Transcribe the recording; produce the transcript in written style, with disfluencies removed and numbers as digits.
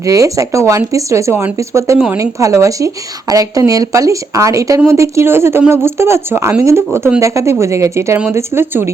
Dress, একটা one piece রয়েছে, one piece পরতে আমি অনেক ভালোবাসি, আর একটা নেল পালিশ। আর এটার মধ্যে কি রয়েছে তোমরা বুঝতে পারছো? আমি কিন্তু প্রথম দেখাতেই বুঝে গেছি, এটার মধ্যে ছিল চুড়ি।